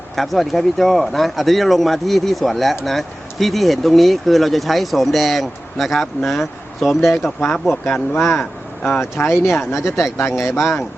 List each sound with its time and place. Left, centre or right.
0.2 s speech: centre
7.3 s speech: centre
7.9 s speech: left